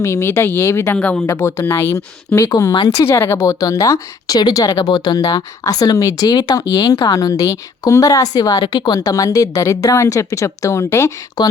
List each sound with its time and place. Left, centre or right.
0.0 s speech: left
0.9 s speech: centre
1.3 s speech: left
2.5 s speech: left
3.0 s speech: left
3.3 s speech: left
4.7 s speech: left
11.4 s speech: left